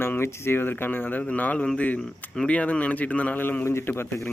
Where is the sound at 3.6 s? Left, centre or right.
Left.